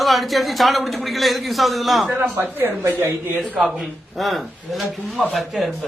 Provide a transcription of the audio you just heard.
அடிச்சு அடிச்சு சாணம் குடிச்சு குடிக்கல, எதுக்கு யூஸ் ஆகுது இதெல்லாம்? இதெல்லாம் பச்சை எறும்பு ஐயா, இது எதுக்காகும்? இதெல்லாம் சும்மா பச்சை எறும்பு.